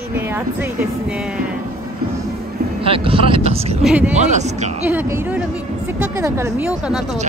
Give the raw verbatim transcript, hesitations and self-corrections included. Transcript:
いね、暑いですね。早く腹減ったんすけど、ねね、まだっすか。いや、なんかいろいろせっかくだから見ようかなと思って。